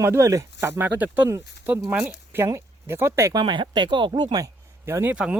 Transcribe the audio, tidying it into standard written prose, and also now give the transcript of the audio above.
มาด้วยเลย ตัดมาก็จะต้นมานี่เพียงนี้เดี๋ยวก็แตกมาใหม่ครับแตกก็ออกลูกใหม่เดี๋ยวนี้ฝั่งนู้น